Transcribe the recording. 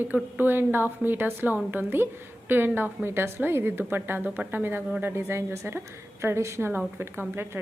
మీకు 2.5 మీటర్స్లో ఉంటుంది. 2.5 మీటర్స్లో ఇది దుపట్టా. దుపట్టా మీద కూడా డిజైన్ చూసారా? Traditional outfit complete.